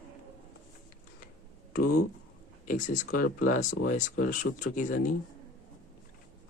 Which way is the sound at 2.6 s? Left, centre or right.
Left.